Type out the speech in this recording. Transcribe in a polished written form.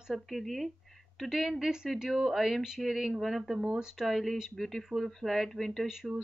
सबके लिए। Today in this video I am sharing one of the most stylish beautiful flat winter shoes.